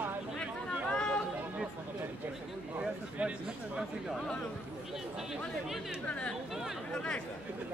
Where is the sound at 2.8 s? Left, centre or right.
Right.